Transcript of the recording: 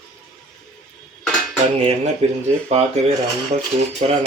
பாருங்க, எண்ணெய் பிரிஞ்சு பார்க்கவே ரொம்ப சூப்பராக.